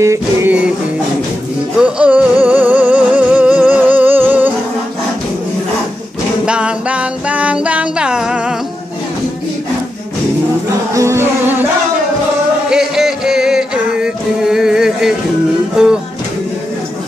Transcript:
Oh, oh. Bang, bang, bang, bang, bang. Eh, eh, eh, eh, eh, eh, oh.